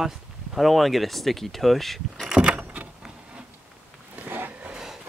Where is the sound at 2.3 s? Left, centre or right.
Centre.